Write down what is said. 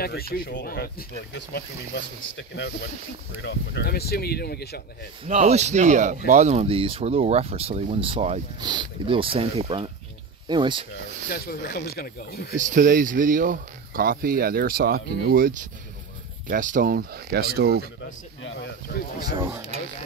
I can shoot shoulder had like this much of me must have been sticking out and went right off my I'm assuming you didn't want to get shot in the head. No, I wish the bottom of these were a little rougher so they wouldn't slide. Maybe a little sandpaper on it. Anyways, that's where the round was going to go. This is today's video. Coffee at Airsoft in the woods. Gas stove. So.